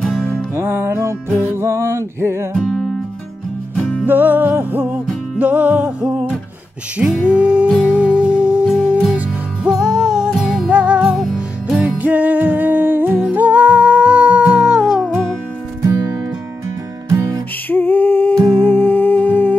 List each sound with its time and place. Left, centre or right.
0.6 s music: right
2.6 s music: centre
3.7 s music: centre
4.0 s music: right
7.2 s music: centre
12.0 s humming: right
15.8 s music: right
17.6 s a sound: left
18.6 s humming: left